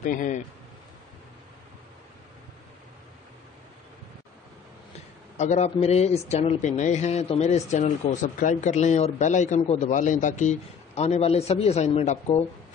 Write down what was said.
हैं। अगर आप मेरे इस चैनल पे नए हैं तो मेरे इस चैनल को सब्सक्राइब कर लें और बेल आइकन को दबा लें ताकि आने वाले सभी असाइनमेंट आपको।